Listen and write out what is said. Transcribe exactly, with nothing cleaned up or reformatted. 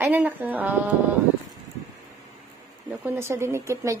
Ay, nanak. Oh. Doon ko na siya dinikit. May